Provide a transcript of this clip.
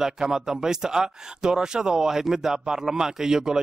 Kama dambaysta ah doorashada oo ahayd midda baarlamaanka iyo.